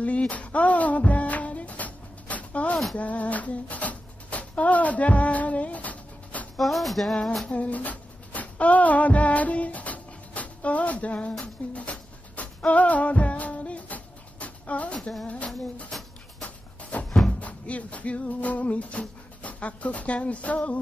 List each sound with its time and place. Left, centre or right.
0.0 s a sound: left
6.5 s music: centre
7.4 s speech: left
11.3 s music: left
15.2 s a sound: left
16.4 s music: left